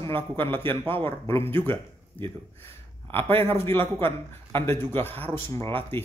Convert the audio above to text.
Melakukan latihan power? Belum juga, gitu. Apa yang harus dilakukan? Anda juga harus melatih.